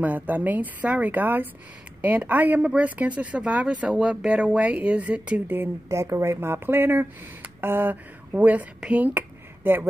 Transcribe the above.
Month. I mean, sorry guys. And I am a breast cancer survivor, so what better way is it to then decorate my planner with pink that